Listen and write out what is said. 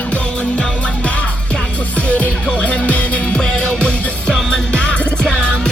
주인공은 너와 나. 갈 곳을 잃고 헤매는 외로운 저 섬 하나. Time.